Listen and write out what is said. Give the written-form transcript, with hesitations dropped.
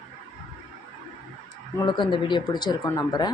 உங்களுக்கும் இந்த வீடியோ பிடிச்சிருக்கும்னு நம்புகிறேன்.